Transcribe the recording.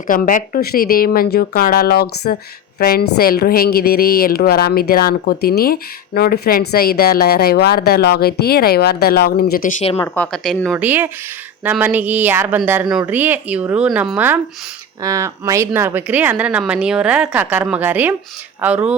Welcome back to Sridevi Manju Kannada vlogs. Friends, ಎಲ್ಲರೂ ಹೆಂಗಿದ್ದೀರಿ? ಎಲ್ಲರೂ ಆರಾಮಿದ್ದೀರಾ ಅನ್ಕೋತೀನಿ. ನೋಡಿ ಫ್ರೆಂಡ್ಸ, ಇದು ರವಿವಾರದ ಲಾಗ್ ಐತಿ. ರವಿವಾರದ ಲಾಗ್ ನಿಮ್ಮ ಜೊತೆ ಶೇರ್ ಮಾಡ್ಕೋಕತ್ತೇನೆ ನೋಡಿ. ನಮ್ಮ ಮನೆಗೆ ಯಾರು ಬಂದಾರ ನೋಡ್ರಿ. ಇವರು ನಮ್ಮ ಮೈದ್ನ ಆಗ್ಬೇಕ್ರಿ, ಅಂದ್ರೆ ನಮ್ಮ ಮನೆಯವರ ಕಾಕಾರ ಮಗ ರೀ ಅವರು.